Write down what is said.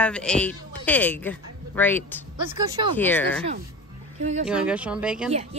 Have a pig right Let's go show him. Here. Let's go show him. Can we go show him? You want to go show him Bacon? Yeah.